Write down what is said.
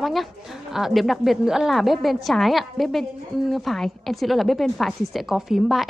Bác nhá. Điểm đặc biệt nữa là bếp bên trái ạ, bếp bên phải, em xin lỗi là bếp bên phải thì sẽ có phím 3.